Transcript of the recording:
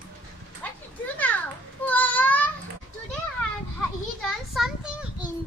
What to do now? What? Today I have hidden something in.